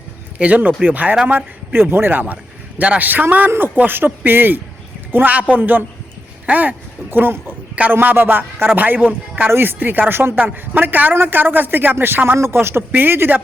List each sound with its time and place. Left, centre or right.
0.3 s a man's voice: right
1.3 s speech: right
2.2 s a man's voice: right
9.0 s speech: right
9.5 s a man's voice: right
12.4 s speech: right